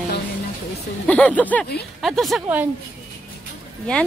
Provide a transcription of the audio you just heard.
Ato sa kuan. Yan.